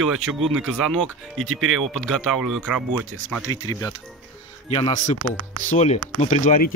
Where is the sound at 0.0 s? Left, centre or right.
Centre.